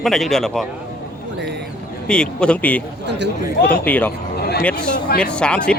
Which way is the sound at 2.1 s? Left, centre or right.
Centre.